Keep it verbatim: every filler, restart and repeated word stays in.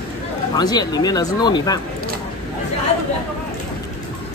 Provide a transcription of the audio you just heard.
螃蟹里面的是糯米饭。